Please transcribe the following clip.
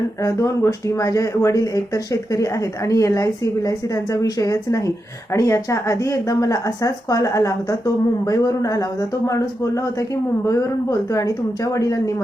दोन गोष्टी, माझे वडील एकतर शेतकरी आहेत आणि LIC बिलायसी त्यांचा विषयच नाही. आणि याच्या आधी एकदा मला असाच कॉल आला होता, तो मुंबईवरून आला होता. तो माणूस बोलला होता की मुंबईवरून बोलतो आणि तुमच्या वडिलांनी.